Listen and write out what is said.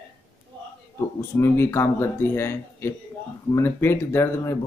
तो उसमें भी काम करती है। एक मैंने पेट दर्द में।